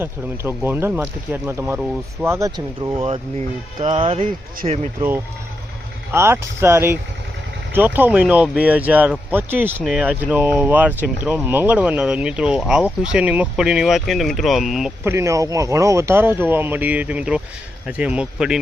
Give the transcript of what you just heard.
ખેડૂત મિત્રો, ગોંડલ માર્કેટ યાર્ડમાં તમારું સ્વાગત છે. મિત્રો, આજની તારીખ છે મિત્રો 8 તારીખ, ચોથો મહિનો 2025ને આજનો વાર છે મિત્રો મંગળવારના રોજ. મિત્રો, આવક વિશેની મગફળીની વાત કરીએ તો મિત્રો, મગફળીની આવકમાં ઘણો વધારો જોવા મળી રહ્યો છે. મિત્રો, આજે મગફળીની.